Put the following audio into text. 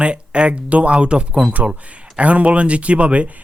একদম out of control. এখন বলবেন যে কীভাবে?